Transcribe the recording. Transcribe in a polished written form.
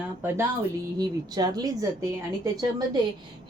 पदावली ही विचारलीच जाते आणि त्याच्यामध्ये.